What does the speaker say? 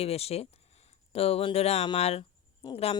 পরিবেশে। তো বন্ধুরা, আমার গ্রামে।